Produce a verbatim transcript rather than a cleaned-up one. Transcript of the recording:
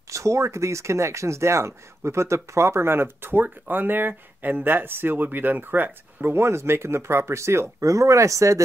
Torque these connections down. We put the proper amount of torque on there, and that seal would be done correct. Number one is making the proper seal. Remember when I said that